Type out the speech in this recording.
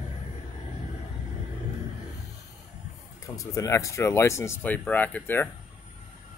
Comes with an extra license plate bracket there.